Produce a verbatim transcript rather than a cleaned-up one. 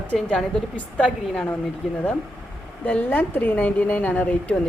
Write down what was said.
Change ആണ്. ഇതൊരു പിസ്ത green ആണ് വന്നിരിക്കുന്നത്. ഇതെല്ലാം three ninety nine ആണ് റേറ്റ് വന്നിരിക്കുന്നത്.